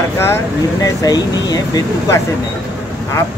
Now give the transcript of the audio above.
का निर्णय सही नहीं है, बेतुका से नहीं। आप।